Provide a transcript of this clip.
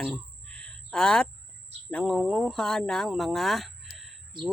At nangunguha ng mga